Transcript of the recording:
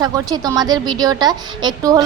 আশা করছি তোমাদের ভিডিওটা একটু হলেও।